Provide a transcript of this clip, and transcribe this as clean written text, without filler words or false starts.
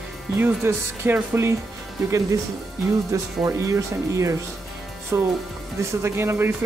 Use this carefully. You can use this for years and years. So this is again a very